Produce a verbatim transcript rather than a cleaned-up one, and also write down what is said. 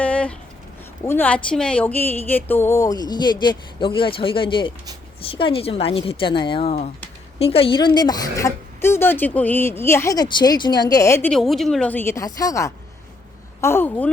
오늘 아침에 여기 이게 또 이게 이제 여기가 저희가 이제 시간이 좀 많이 됐잖아요. 그러니까 이런데 막 다 뜯어지고 이- 이게 하여간 제일 중요한 게 애들이 오줌을 넣어서 이게 다 사가. 아우, 오늘.